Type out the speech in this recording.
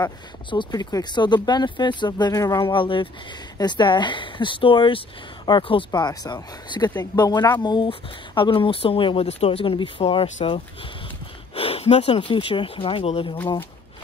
So it's pretty quick. So the benefits of living around where I live is that the stores are close by, so it's a good thing. But when I move, I'm gonna move somewhere where the store is gonna be far. So that's in the future, because I ain't gonna live here alone.